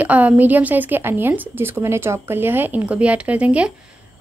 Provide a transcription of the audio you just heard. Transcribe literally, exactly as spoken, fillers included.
Medium size के onions जिसको मैंने चॉप कर लिया है, इनको भी ऐड कर देंगे।